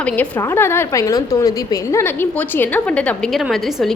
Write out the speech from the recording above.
அவங்க ஃப்ராடாக தான் இருப்பாங்களோன்னு தோணுது. இப்போ எல்லா நகையும் போச்சு, என்ன பண்ணுறது அப்படிங்கிற மாதிரி சொல்லி.